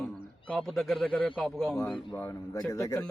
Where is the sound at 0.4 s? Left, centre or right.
Centre.